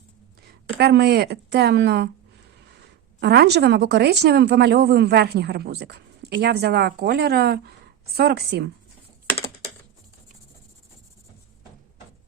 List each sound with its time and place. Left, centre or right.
0.4 s speech: right
3.2 s a woman's voice: right